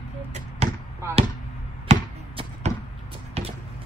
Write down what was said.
5.